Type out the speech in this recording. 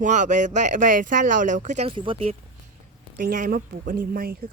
หัวเอาไปไว้ซานเล้าแล้วคือจั่งสิบ่ติด ก็ย้ายมาปลูกอันนี้ใหม่คือ